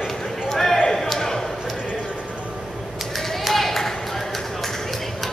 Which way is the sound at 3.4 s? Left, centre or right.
Centre.